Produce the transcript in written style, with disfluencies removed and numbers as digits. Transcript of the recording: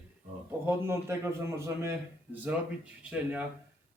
Pochodną tego, że możemy zrobić ćwiczenia.